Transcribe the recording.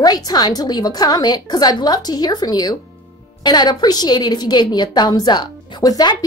Great time to leave a comment because I'd love to hear from you, and I'd appreciate it if you gave me a thumbs up. With that